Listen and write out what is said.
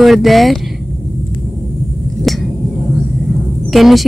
Over there. Can you see?